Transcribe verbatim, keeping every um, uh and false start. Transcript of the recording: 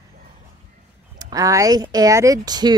I added to